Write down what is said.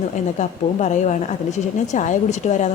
എന്നൊക്കെ അപ്പവും പറയുവാണ്. അതിനുശേഷം ഞാൻ ചായ കുടിച്ചിട്ട് വരാമെന്ന്.